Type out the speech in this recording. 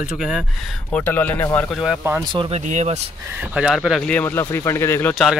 चुके हैं। होटल वाले ने हमारे को जो है 500 रुपये दिए, बस 1000 रुपये रख लिए, मतलब फ्री फंड के देख लो 4।